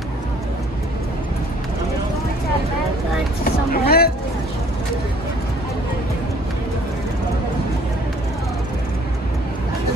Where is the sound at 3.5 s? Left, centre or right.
Left.